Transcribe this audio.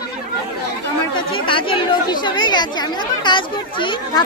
আমার কাছে কাজের লোক হিসেবে গেছে, আমি তখন কাজ করছি।